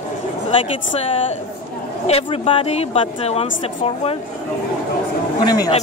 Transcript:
Like it's everybody, but one step forward. What do you mean?